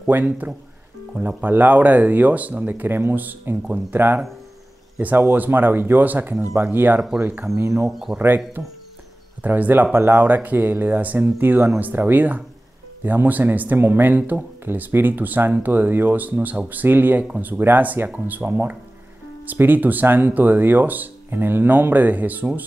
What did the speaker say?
Encuentro con la palabra de Dios, donde queremos encontrar esa voz maravillosa que nos va a guiar por el camino correcto, a través de la palabra que le da sentido a nuestra vida. Pidamos en este momento que el Espíritu Santo de Dios nos auxilie con su gracia, con su amor. Espíritu Santo de Dios, en el nombre de Jesús.